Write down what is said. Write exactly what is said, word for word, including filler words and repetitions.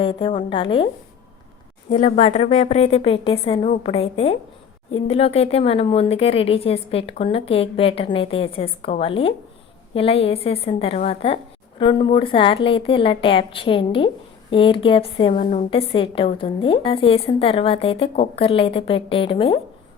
అయితే ఉండాలి. ఇలా బటర్ పేపర్ అయితే పెట్టేశాను. ఇప్పుడైతే ఇందులోకైతే మనం ముందుగా రెడీ చేసి పెట్టుకున్న కేక్ బ్యాటర్ని అయితే వేసేసుకోవాలి. ఇలా వేసేసిన తర్వాత రెండు మూడు సార్లు అయితే ఇలా ట్యాప్ చేయండి. ఎయిర్ గ్యాప్స్ ఏమన్నా ఉంటే సెట్ అవుతుంది. అలా చేసిన తర్వాత అయితే కుక్కర్లో అయితే పెట్టేయడమే.